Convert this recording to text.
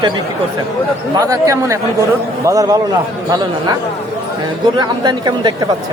বিক্রি করছেন। বাজার কেমন এখন গরুর? বাজার ভালো না। ভালো না? না, গরুর আমদানি কেমন দেখতে পাচ্ছেন?